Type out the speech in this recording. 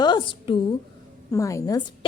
Plus 2 minus.